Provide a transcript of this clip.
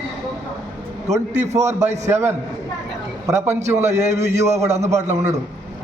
24/7 ప్రపంచంలో ఏ ఈవో కూడా అందుబాటులో ఉండడు.